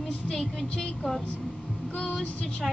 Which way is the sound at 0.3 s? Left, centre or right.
Centre.